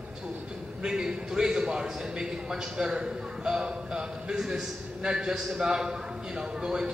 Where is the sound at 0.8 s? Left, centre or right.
Centre.